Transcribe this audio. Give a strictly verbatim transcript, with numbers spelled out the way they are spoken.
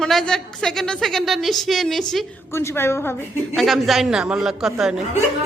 মনে হয় যে সেকেন্ডে সেকেন্ডে নিশিয়ে নিশি কোন সময় ভাবে আমি জানি না, আমার লোক কথা নেই।